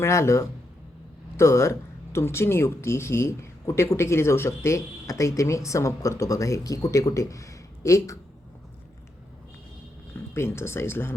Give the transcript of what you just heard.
मिळालं तर तुमची नियुक्ती ही कुठे कुठे केली जाऊ शकते? आता इथे मी समअप करतो बघा हे की कुठे कुठे. एक पेनचं साईज लहान.